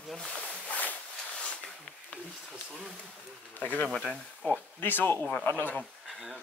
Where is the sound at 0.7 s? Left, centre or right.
Left.